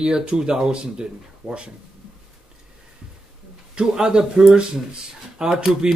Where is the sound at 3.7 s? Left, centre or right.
Centre.